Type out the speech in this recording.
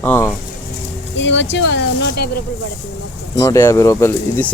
ఇది వచ్చి 150 రూపాయలు పడుతుంది మొక్క. 150 రూపాయలు ఇది.